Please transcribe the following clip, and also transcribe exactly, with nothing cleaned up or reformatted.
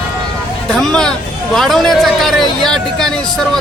धम्म वाढवण्याचं कार्य या ठिकाणी सर्व.